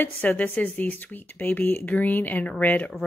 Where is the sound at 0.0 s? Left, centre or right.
Left.